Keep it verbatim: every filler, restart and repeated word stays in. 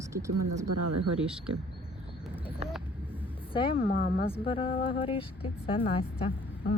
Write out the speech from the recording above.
Скільки ми назбирали горішків. Це мама збирала горішки, це Настя.